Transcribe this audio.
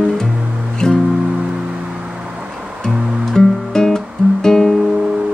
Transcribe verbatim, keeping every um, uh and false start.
(no speech)